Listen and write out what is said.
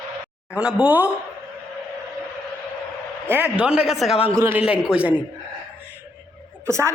এখন আব্বু এক দণ্ডে গেছে গা বাঙ্কুরালির লাইন কই জানি।